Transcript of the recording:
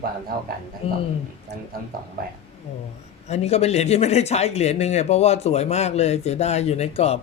ความเท่ากันทั้งสอง อืม ทั้งสองแบบ โอ้อันนี้ก็เป็นเหรียญที่ไม่ได้ใช้อีกเหรียญหนึ่งไงเพราะว่าสวยมากเลยเสียดายอยู่ในกรอบ